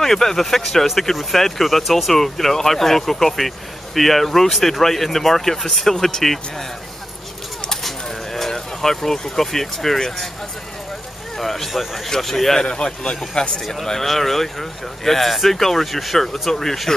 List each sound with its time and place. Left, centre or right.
0.0 s speech: centre
2.1 s speech: centre
7.8 s bird: centre
11.3 s speech: centre
12.6 s a man's voice: left
14.0 s speech: centre